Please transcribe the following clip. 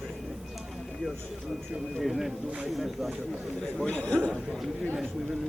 Я ж нічого не.